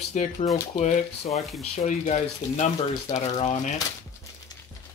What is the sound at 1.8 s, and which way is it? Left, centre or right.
Speech, left.